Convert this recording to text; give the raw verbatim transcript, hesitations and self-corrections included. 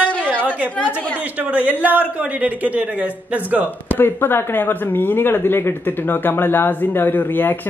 Okay, പൂച്ചക്കുട്ടി ഇഷ്ടപ്പെടും എല്ലാവർക്കും വേണ്ടി ഡെഡിക്കേറ്റ് ചെയ്യുന്നു guys. Let's go. അപ്പൊ ഇപ്പൊ ഇതാക്കണ ഞാൻ കുറച്ച് മീനുകൾ ഇതിലേക്ക് എടുത്തിട്ടുണ്ട്. ഓക്കെ, നമ്മളെ ലാസിന്റെ ആ ഒരു റിയാക്ഷൻ.